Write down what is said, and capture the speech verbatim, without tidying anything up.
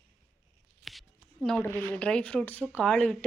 ನೋಡ್ರಿ ಇಲ್ಲಿ dry fruits ಕಾಳು ಇಟ್ಟು.